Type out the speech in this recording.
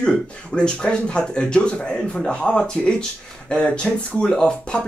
Und entsprechend hat Joseph Allen von der Harvard TH Chan School of Public